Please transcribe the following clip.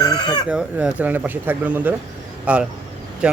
চ্যানেলের পাশে থাকবেন বন্ধুরা। আর।